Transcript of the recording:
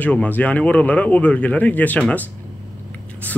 Olmaz. Yani oralara, o bölgelere geçemez.